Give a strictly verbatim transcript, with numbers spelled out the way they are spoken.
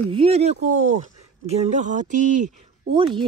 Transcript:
ये देखो गेंडा हाथी और ये।